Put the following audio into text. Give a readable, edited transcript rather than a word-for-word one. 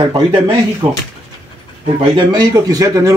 El país de México. El país de México quisiera tener.